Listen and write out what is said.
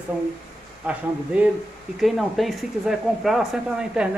Estão achando dele. E quem não tem, se quiser comprar, senta na internet.